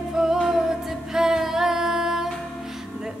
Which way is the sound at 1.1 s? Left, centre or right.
Centre.